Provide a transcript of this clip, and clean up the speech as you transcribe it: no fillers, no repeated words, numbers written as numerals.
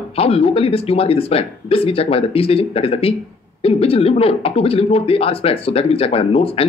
How locally this tumor is spread, this we check by the T staging, that is the T. In which lymph node, up to which lymph node they are spread, so that we check by the nodes N.